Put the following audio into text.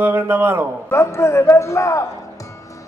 De Bernamalo. ¡Hambre de verla!